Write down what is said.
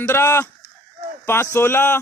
15, 5 16।